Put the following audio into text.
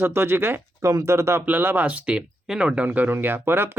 सत्वाची काय कमतरता आपल्याला भासते, हे नोट डाऊन करून घ्या. परत.